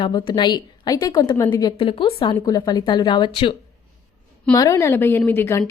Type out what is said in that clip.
రాబోతున్నాయి. అయితే కొంతమంది వ్యక్తులకు సానుకూల ఫలితాలు రావచ్చు. మరో 48 గంటలు.